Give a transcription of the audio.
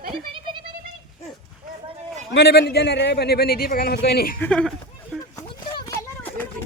ಬನ್ನಿ ಬನ್ನಿ ಜನರೇ, ಬನ್ನಿ ಬನ್ನಿ. ದೀಪಕನ ಹೊತ್ಕೊಯ್ನಿ.